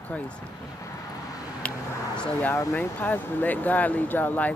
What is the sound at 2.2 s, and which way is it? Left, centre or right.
Speech, left.